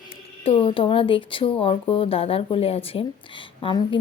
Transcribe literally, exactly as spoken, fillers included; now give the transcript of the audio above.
তো তোমরা দেখছো অর্ক দাদার কোলে আছে। আমি।